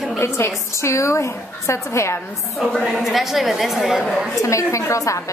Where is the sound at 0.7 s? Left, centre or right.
Left.